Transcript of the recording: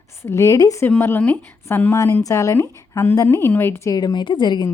Lady స్విమ్మర్లని సన్మానించాలని అందరినీ invite చేయడం అయితే జరిగింది.